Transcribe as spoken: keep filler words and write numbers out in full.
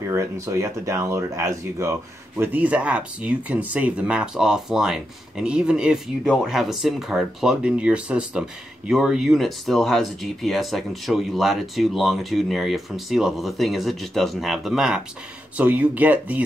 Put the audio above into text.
Copywritten, so you have to download it as you go. With these apps, you can save the maps offline, and even if you don't have a SIM card plugged into your system, your unit still has a G P S that can show you latitude, longitude, and area from sea level. The thing is, it just doesn't have the maps. So you get these